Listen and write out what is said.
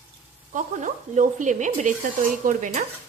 কখনো লো ফ্লেমে বেরেস্তা তৈরি করবে না।